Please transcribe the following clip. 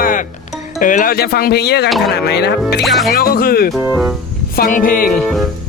เราจะฟังเพลงเยอะกันขนาดไหนนะครับกติกาของเราก็คือ ฟังเพลง